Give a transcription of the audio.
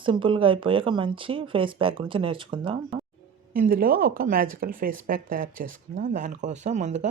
సింపుల్గా అయిపోయి ఒక మంచి ఫేస్ ప్యాక్ గురించి నేర్చుకుందాం. ఇందులో ఒక magical face pack తయారు చేసుకుందాం. దానికోసం ముందుగా